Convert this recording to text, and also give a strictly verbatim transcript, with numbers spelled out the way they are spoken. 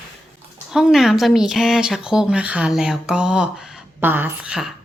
ห้องน้ำจะมีแค่ชักโครกนะคะ แล้วก็ bath ค่ะ